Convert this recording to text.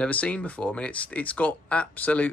Never seen before. I mean, it's got absolute